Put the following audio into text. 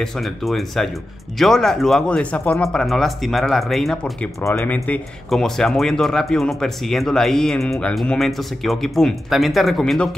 En el tubo de ensayo. Yo lo hago de esa forma para no lastimar a la reina, porque probablemente como se va moviendo rápido, uno persiguiéndola ahí, en algún momento se equivoca y pum. También te recomiendo que